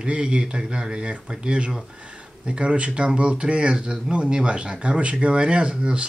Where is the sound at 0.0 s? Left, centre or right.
Right.